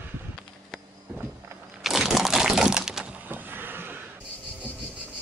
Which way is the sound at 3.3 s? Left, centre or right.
Right.